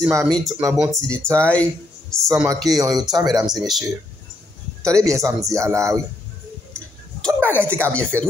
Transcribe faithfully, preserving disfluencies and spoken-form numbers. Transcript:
Mamit, nan bon ti detay, san manke yon yota, mesdames et messieurs. Tande byen sa m di a la, wi. Tout bagay te ka byen fèt.